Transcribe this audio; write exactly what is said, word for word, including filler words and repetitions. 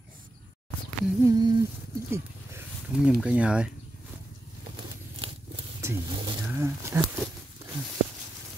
Không nhầm cả nhà ơi. Thì đó.